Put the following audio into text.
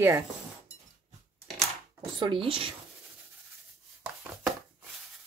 Je osolíš.